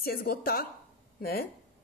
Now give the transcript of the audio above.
esgotar, né?